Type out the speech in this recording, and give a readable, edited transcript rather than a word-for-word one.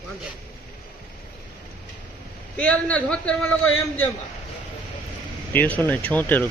13 ને 76માં લોકો એમ જેમાં. 1376.